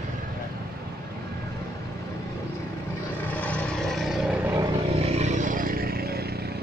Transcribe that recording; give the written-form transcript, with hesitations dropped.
(no speech)